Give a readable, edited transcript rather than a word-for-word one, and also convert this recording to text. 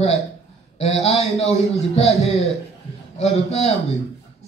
Crack. And I ain't know he was a crackhead of the family.